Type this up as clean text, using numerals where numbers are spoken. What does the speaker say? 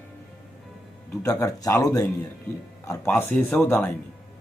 2 টাকার চালও দেয়নি আর কি, আর পাশে এসেও দাঁড়ায়নি।